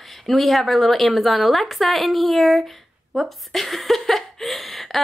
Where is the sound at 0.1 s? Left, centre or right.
Centre.